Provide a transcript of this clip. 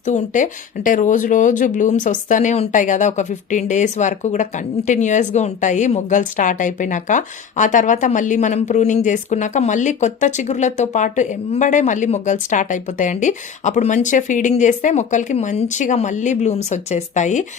ఉంటే, అంటే రోజు రోజు బ్లూమ్స్ వస్తూనే ఉంటాయి కదా, ఒక 15 డేస్ వరకు కూడా కంటిన్యూస్గా ఉంటాయి మొగ్గలు స్టార్ట్ అయిపోయినాక. ఆ తర్వాత మళ్ళీ మనం ప్రూనింగ్ చేసుకున్నాక మళ్ళీ కొత్త చిగుర్లతో పాటు ఎంబడే మళ్ళీ మొగ్గలు స్టార్ట్ అయిపోతాయండి. అప్పుడు మంచిగా ఫీడింగ్ చేస్తే మొక్కలకి మంచిగా మళ్ళీ బ్లూమ్స్ వచ్చేస్తాయి.